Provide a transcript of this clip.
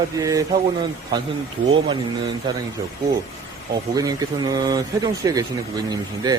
까지의 사고는 단순 도어만 있는 차량이셨고, 고객님께서는 세종시에 계시는 고객님이신데